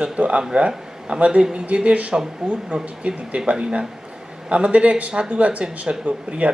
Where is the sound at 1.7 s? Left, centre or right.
Right.